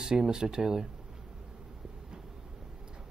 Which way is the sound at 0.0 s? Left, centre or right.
Right.